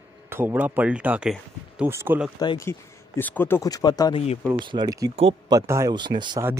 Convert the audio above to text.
थोबड़ा पलटा के, तो उसको लगता है कि इसको तो कुछ पता नहीं है, पर उस लड़की को पता है उसने शादी।